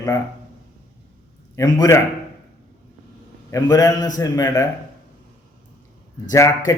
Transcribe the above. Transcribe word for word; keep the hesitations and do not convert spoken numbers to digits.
എമ്പുരാൻ എമ്പുരാൻ എന്ന സിനിമയുടെ ജാക്കറ്റ്.